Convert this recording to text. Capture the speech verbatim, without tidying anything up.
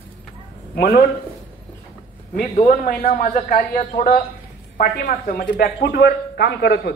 म्हणून मी दोन महिना माझं कार्य थोडं पाठीमागचं म्हणजे बॅकफूटवर काम करत होतो.